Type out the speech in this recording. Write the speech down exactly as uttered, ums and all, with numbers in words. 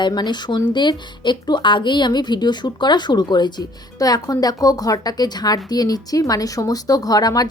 মানে সন্ধ্যের একটু আগেই আমি ভিডিও শ্যুট করা শুরু করেছি। তো এখন দেখো ঘরটাকে ঝাড় দিয়ে নিচ্ছি, মানে সমস্ত ঘর আমার।